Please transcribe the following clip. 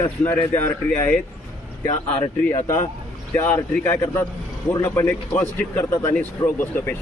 असणाऱ्या ज्या आर्टरी आहेत, त्या आर्टरी आता त्या आर्टरी काय करतात, पूर्णपणे कॉन्स्ट्रिक्ट करतात आणि स्ट्रोक बसतो पेशंट.